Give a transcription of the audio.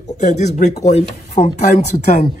this brake oil from time to time.